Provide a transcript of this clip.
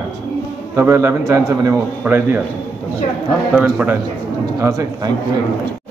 तपाईँहरूलाई पनि चाहिन्छ भने म पठाइदिइहाल्छु, तपाईँलाई पठाइदिन्छु। हस् है, thank you.